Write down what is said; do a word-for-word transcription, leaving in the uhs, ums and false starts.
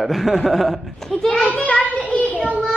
He didn't expect to eat your